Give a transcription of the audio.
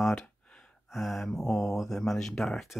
or the managing director.